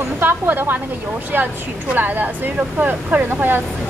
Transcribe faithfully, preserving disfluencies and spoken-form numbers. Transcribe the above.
我们发货的话，那个油是要取出来的，所以说客客人的话要自。